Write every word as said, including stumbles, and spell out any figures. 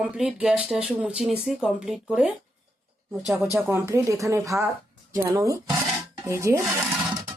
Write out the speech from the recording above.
Complete, gas ট্যাসও মুছে নিছি complete করে, মোচা কোচা কমপ্লিট। এখানে ভাত জানোই, এই যে।